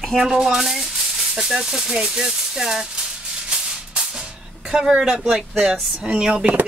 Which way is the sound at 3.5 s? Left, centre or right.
Centre.